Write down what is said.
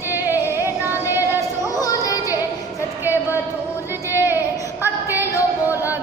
نالي رسول جي صدقي بتول جي، اڪيلو مولا.